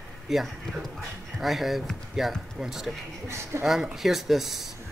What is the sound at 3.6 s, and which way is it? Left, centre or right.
Speech, centre.